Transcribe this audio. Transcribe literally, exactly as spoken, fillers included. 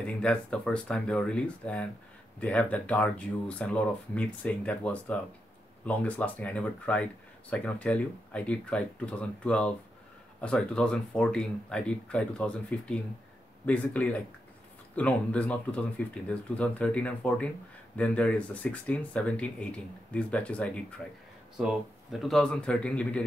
I think that's the first time they were released, and they have that dark juice and a lot of myths saying that was the longest lasting. I never tried, so I cannot tell you. I did try two thousand twelve, uh, sorry, two thousand fourteen. I did try two thousand fifteen. Basically, like, no, there's not two thousand fifteen, there's two thousand thirteen and fourteen. Then there is the sixteen, seventeen, eighteen. These batches I did try. So the two thousand thirteen limited